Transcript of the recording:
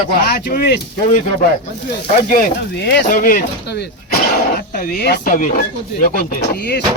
24. 24 रुपये, 25, 26, 26, 28, 28, 29. 30.